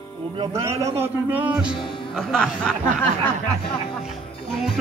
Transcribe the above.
Oh, mia bela Madunasa!